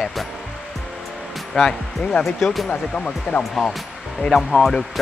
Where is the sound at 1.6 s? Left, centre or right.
Centre.